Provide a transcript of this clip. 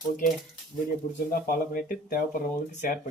Okay, video பிடிச்சிருந்தா follow பண்ணிவிட்டு தேவைப்படுறவங்களுக்கு share பண்ணி.